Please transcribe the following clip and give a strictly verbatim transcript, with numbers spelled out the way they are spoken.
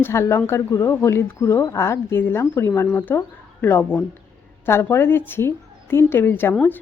ঝাল লঙ্কার গুঁড়ো, হলুদ গুঁড়ো আর দিয়ে দিলাম পরিমাণ মতো লবণ। তারপরে দিচ্ছি তিন টেবিল চামচ।